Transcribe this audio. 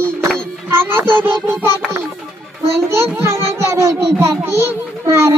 खानाच्या भेटीसाठी, म्हणजेच खानाच्या भेटीसाठी. महाराज.